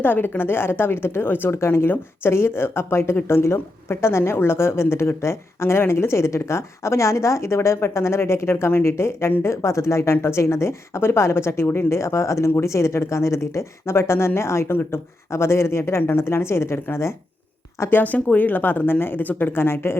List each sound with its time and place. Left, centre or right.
0.0 s a woman's voice: left
17.9 s speech: left